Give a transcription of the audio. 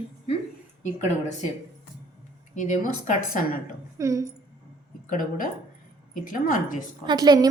ఇక్కడ కూడా సేమ్, ఇదేమో స్కర్ట్స్ అన్నట్టు. ఇక్కడ కూడా ఇట్లా మార్క్ చేసుకోవాలి. అట్లా ఎన్ని?